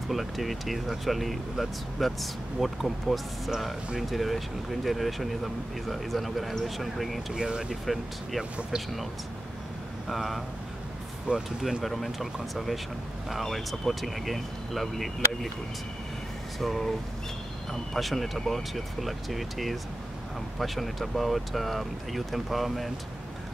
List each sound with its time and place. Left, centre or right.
0.1 s speech: centre
7.3 s speech: centre
7.8 s speech: centre
10.0 s speech: centre
11.3 s speech: right
11.8 s speech: centre
16.5 s speech: centre
17.9 s speech: centre